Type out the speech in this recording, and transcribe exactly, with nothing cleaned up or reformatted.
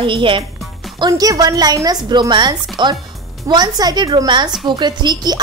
रही है। उनके one liners bromance और one sided romance poker three की।